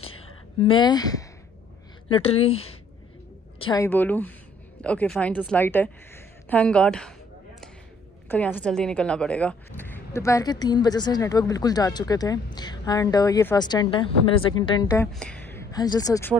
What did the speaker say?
मैं लिटरली क्या ही बोलूँ। Okay fine, just light है, thank God. कल यहाँ से जल्दी निकलना पड़ेगा। दोपहर के 3 बजे से नेटवर्क बिल्कुल जा चुके थे। एंड ये फर्स्ट टेंट है, मेरा सेकंड टेंट है। I just search for.